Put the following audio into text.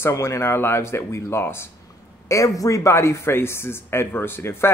Someone in our lives that we lost. Everybody faces adversity. In fact,